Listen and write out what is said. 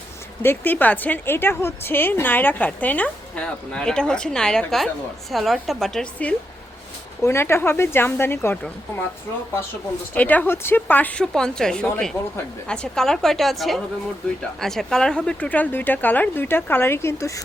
দেখতেই পাচ্ছেন, এটা হচ্ছে নায়রা কাট, তাই না? হ্যাঁ আপু, নায়রা। এটা হচ্ছে নায়রা কাট, সালোয়ারটা বাটার সিল্ক, ওনাটা হবে জামদানি কটন। মাত্র 550 টাকা। এটা হচ্ছে 550। ওকে, অনেক বড় থাকবে। আচ্ছা, কালার কয়টা আছে? কালার হবে মোট দুইটা। আচ্ছা, কালার হবে টোটাল দুইটা কালার, দুইটা কালারই কিন্তু।